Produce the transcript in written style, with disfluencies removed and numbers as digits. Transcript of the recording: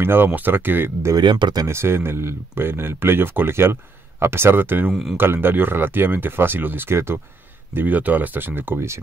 A mostrar que deberían pertenecer en el playoff colegial, a pesar de tener un calendario relativamente fácil o discreto debido a toda la situación del COVID-19.